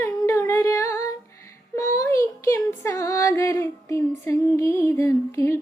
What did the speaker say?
കണ്ടുണരാൻ മോഹിക്കും സാഗരത്തിൻ സംഗീതം.